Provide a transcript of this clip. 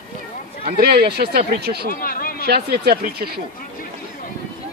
Андрей, я сейчас тебя причешу. Сейчас я тебя причешу.